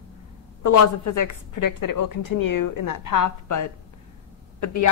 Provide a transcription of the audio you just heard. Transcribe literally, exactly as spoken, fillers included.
The laws of physics predict that it will continue in that path, but, but the